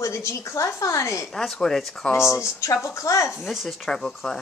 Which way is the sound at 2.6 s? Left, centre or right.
Left.